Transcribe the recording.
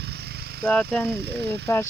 Zaten.